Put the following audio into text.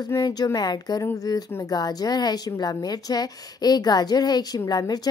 उसमें जो मैं ऐड करूँगी उसमें गाजर है, शिमला मिर्च है, एक गाजर है, एक शिमला मिर्च।